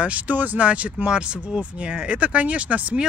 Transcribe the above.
Что значит Марс в Овне? Это, конечно, смелость.